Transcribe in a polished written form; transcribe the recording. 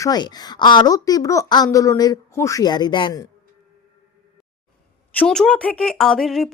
বিষয়ে আরও তীব্র আন্দোলনের হুঁশিয়ারি দেন। চুঁচুড়া থেকে আদের।